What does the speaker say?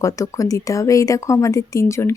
কতক্ষণ দিতে হবে। এই দেখো আমাদের তিনজন।